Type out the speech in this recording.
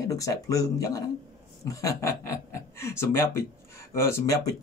ដូចខ្សែភ្លើងអញ្ចឹងណា សម្រាប់។